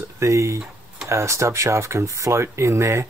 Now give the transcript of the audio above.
The stub shaft can float in there.